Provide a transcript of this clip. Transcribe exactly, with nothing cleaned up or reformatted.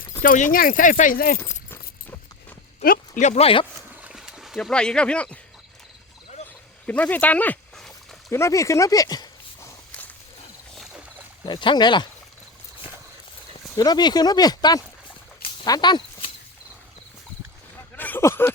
เจ้ายังย่างใส่ไฟใส่ อึ๊บเรียบร้อยครับ เรียบร้อยอีกแล้วพี่น้อง ขึ้นมาพี่ตานมา ขึ้นมาพี่ขึ้นมาพี่ ไหนช่างไหนล่ะ ขึ้นมาพี่ขึ้นมาพี่ตาน ตานตาน